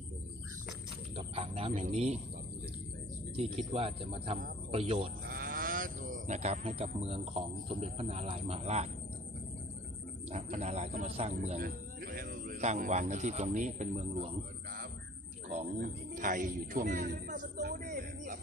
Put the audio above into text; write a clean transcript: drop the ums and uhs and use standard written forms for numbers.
กับอ่างน้ำแห่งนี้ ที่คิดว่าจะมาทำประโยชน์ นะครับ ให้กับเมืองของสมเด็จพระนารายณ์มหาราช นะพระนารายณ์ก็มาสร้างเมือง สร้างวังนะที่ตรงนี้เป็นเมืองหลวง ของไทยอยู่ช่วงหนึ่ง